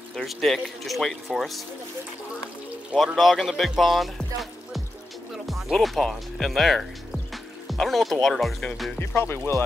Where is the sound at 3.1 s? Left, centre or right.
Centre.